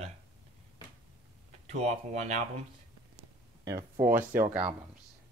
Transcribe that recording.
Two All for One albums and 4 Silk albums.